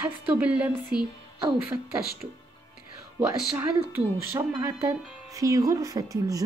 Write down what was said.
بحثت باللمس أو فتشت، وأشعلت شمعة في غرفة.